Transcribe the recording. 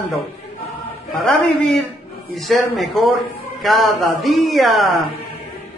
Para vivir y ser mejor cada día.